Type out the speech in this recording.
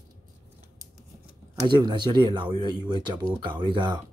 啊，这有当时你会流油，油会食无够，你知无？